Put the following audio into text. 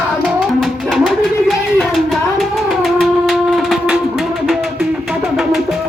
ముఖ్యమంత్రికి జై అందాము. గృహజ్యోతి పథకముతో.